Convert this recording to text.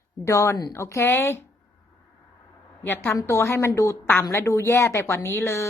Don't โอเค อย่าทำตัวให้มันดูต่ำและดูแย่ไปกว่านี้เล